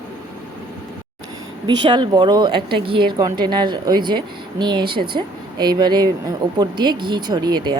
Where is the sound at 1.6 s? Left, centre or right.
Centre.